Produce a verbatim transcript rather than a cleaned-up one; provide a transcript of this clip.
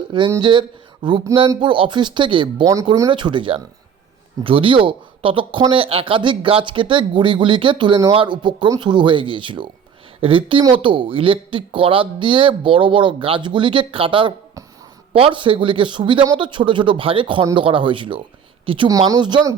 রেঞ্জের রূপনারায়ণপুর অফিস থেকে বনকর্মীরা ছুটে যান। যদিও ততক্ষণে একাধিক গাছ কেটে গুড়িগুলিকে তুলে নেওয়ার উপক্রম শুরু হয়ে গিয়েছিল। রীতিমতো ইলেকট্রিক করাত দিয়ে বড় বড় গাছগুলিকে কাটার পর সেগুলিকে সুবিধা মতো ছোটো ছোটো ভাগে খণ্ড করা হয়েছিল। কিছু মানুষজন।